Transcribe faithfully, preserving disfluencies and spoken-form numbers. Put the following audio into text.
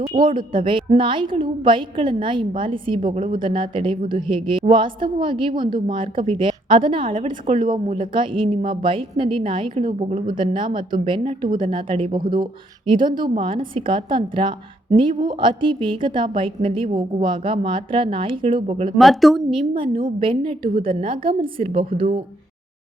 ಓಡುತ್ತವೆ. ನಾಯಿಗಳು ಬೈಕ್ಗಳನ್ನು ಹಿಂಬಾಲಿಸಿ ಬೊಗಳುವುದನ್ನು ತಡೆಯುವುದು ಹೇಗೆ? ವಾಸ್ತವವಾಗಿ ಒಂದು ಮಾರ್ಗವಿದೆ. ಅದನ್ನು ಅಳವಡಿಸಿಕೊಳ್ಳುವ ಮೂಲಕ ಈ ನಿಮ್ಮ ಬೈಕ್ನಲ್ಲಿ ನಾಯಿಗಳು ಬೊಗಳುವುದನ್ನು ಮತ್ತು ಬೆನ್ನಟ್ಟುವುದನ್ನು ತಡೆಯಬಹುದು. ಇದೊಂದು ಮಾನಸಿಕ ತಂತ್ರ. ನೀವು ಅತಿ ವೇಗದ ಬೈಕ್ನಲ್ಲಿ ಹೋಗುವಾಗ ಮಾತ್ರ ನಾಯಿಗಳು ಬೊಗಳು ಮತ್ತು ನಿಮ್ಮನ್ನು ಬೆನ್ನಟ್ಟುವುದನ್ನು ಗಮನಿಸಿರಬಹುದು.